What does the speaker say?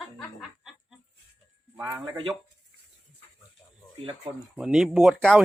วางแล้วก็ยกทีละคน วันนี้บวชเก้า